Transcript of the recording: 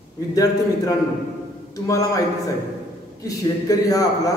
विद्यार्थी मित्रांनो, तुम्हाला माहितीच आहे की शेतकरी हा आपला.